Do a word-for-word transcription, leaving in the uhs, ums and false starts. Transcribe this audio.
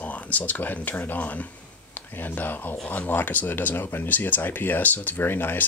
On. So let's go ahead and turn it on, and uh, I'll unlock it so that it doesn't open. You see it's I P S, so it's very nice.